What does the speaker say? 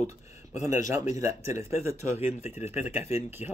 Moi, ça en a mais c'est l'espèce de taurine, fait que c'est l'espèce de caféine qui